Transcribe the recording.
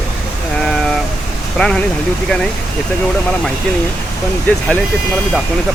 प्राणहानी झाली होती का नाही याचं एवढं मला माहिती नाही आहे, पण जे झाले ते तुम्हाला मी दाखवण्याचा.